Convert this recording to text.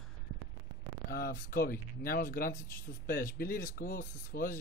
В скоби, нямаш гаранция, че ще успееш. Би ли рискувал със своя